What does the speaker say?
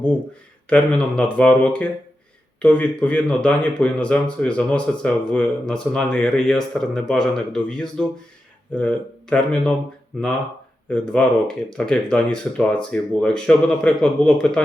Був терміном на 2 роки, то відповідно дані по іноземцеві заносяться в Національний реєстр небажаних до в'їзду терміном на 2 роки, так як в даній ситуації було. Якщо б, наприклад, було питання,